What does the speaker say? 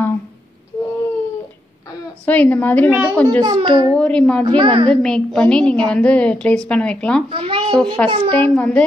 So இந்த மாதிரி வந்து கொஞ்சம் ஸ்டோரி மாதிரி வந்து மேக் பண்ணி நீங்கள் வந்து ட்ரேஸ் பண்ண வைக்கலாம். So first time வந்து.